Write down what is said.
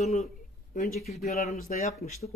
Bunu önceki videolarımızda yapmıştık.